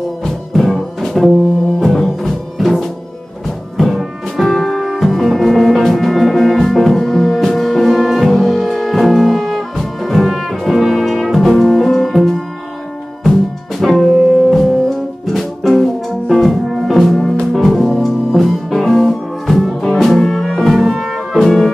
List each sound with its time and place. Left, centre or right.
0.2 s music: centre
13.7 s music: centre